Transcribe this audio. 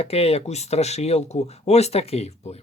Таке, якусь страшилку. Ось такий вплив.